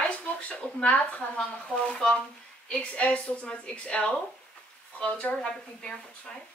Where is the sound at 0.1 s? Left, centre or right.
Left.